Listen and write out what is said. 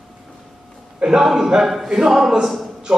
And now you have enormous choice.